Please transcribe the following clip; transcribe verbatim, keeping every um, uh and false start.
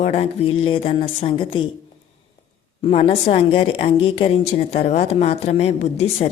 వీలు లేదన్న సంగతి మనసు అంగరి అంగీకరించిన తర్వాత మాత్రమే బుద్ధి సరి.